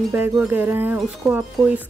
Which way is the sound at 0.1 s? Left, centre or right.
Centre.